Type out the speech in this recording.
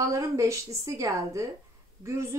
Beşlisi geldi. Gürzün.